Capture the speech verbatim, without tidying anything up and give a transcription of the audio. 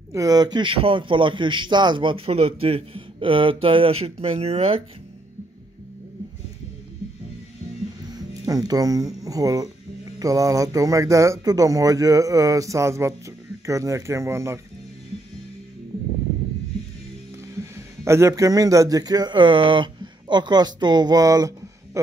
Kis hangfalak is száz watt fölötti teljesítményűek. Nem tudom, hol található meg, de tudom, hogy száz watt környékén vannak. Egyébként mindegyik ö, akasztóval,